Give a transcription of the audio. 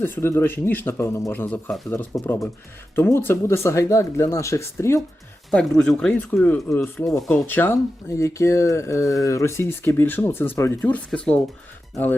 Сюди, до речі, ніж, напевно, можна запхати. Зараз попробуємо. Тому це буде сагайдак для наших стріл. Так, друзі, українською слово колчан, яке російське більше, ну це насправді тюркське слово, але.